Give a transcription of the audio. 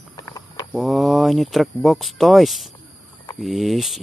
Wah, ini truk box toys. Wis,